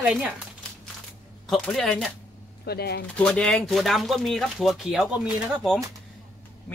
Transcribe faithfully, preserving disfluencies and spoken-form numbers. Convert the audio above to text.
อะไรเนี่ย เขาเขาเรียกอะไรเนี่ย ถั่วแดง ถั่วแดงถั่วดำก็มีครับถั่วเขียวก็มีนะครับผม